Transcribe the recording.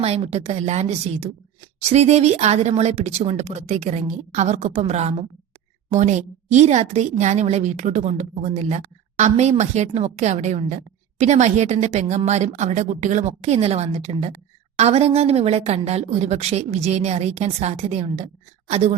മുറ്റത്ത് ലാൻഡ് ചെയ്തു. ശ്രീദേവി ആതിരമോളെ പിടിച്ചുകൊണ്ട് പുറത്തേക്കിറങ്ങി. അവർക്കൊപ്പം റാമും. മോനെ, ഈ രാത്രി ഞാൻ ഇവളെ വീട്ടിലോട്ട് കൊണ്ടുപോകുന്നില്ല. അമ്മയും മഹിയേട്ടനും ഒക്കെ അവിടെയുണ്ട്. പിന്നെ മഹിയേട്ടന്റെ പെങ്ങന്മാരും അവരുടെ കുട്ടികളും ഒക്കെ ഇന്നലെ വന്നിട്ടുണ്ട്. അവരെങ്ങാനും ഇവളെ കണ്ടാൽ ഒരുപക്ഷെ വിജയനെ അറിയിക്കാൻ സാധ്യതയുണ്ട്. അതുകൊണ്ട്.